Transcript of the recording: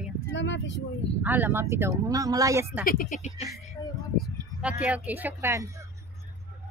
لا، ما في شوية. Ala, mafi daw. Mga malayas na. أيوة، ما في شوية. Okay, shukran.